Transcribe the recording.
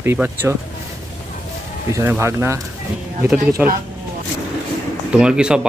দেখতেই পাচ্ছ পিছনে ভাগনা, ভিতর দিকে চল। তোমার কি সব?